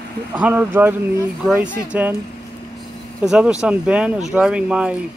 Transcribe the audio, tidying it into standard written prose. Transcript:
Hunter driving the gray C10. His other son Ben is driving my